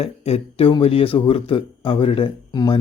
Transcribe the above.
ഏറ്റവും വലിയ സുഹൃത്ത് അവരുടെ.